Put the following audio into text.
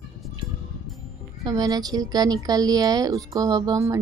तो मैंने छिलका निकाल लिया है, उसको अब हम।